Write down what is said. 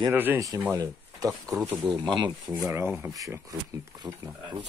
День рождения снимали. Так круто было. Мама угорала вообще. Круто, круто, круто.